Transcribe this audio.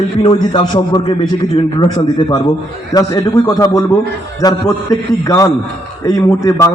শিল্পী নই যে তার সম্পর্কে বেশি কিছু ইন্ট্রোডাকশন দিতে পারবো, জাস্ট এটুকুই কথা বলবো, যার প্রত্যেকটি গান এই মুহূর্তে।